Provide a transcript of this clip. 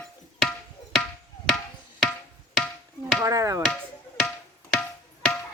ঘোড়ার আওয়াজ।